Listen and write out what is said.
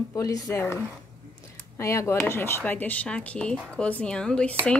Polizel. Aí agora a gente vai deixar aqui cozinhando e sem